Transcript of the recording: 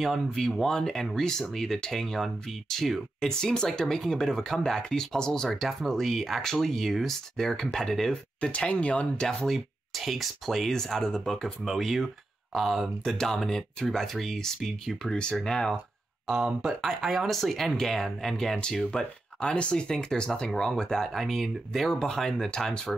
V1 and recently the Tengyun V2. It seems like they're making a bit of a comeback. These puzzles are definitely actually used. They're competitive. The Tengyun definitely takes plays out of the book of Moyu, the dominant 3x3 speed cube producer now. But I honestly, and GAN too, but I honestly think there's nothing wrong with that. I mean, they were behind the times for a